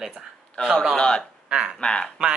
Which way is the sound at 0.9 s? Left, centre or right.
Centre.